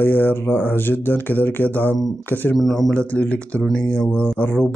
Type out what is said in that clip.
رائع جدا. كذلك يدعم كثير من العملات الإلكترونية والروبل.